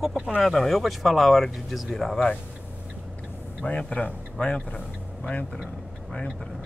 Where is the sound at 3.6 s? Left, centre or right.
Left.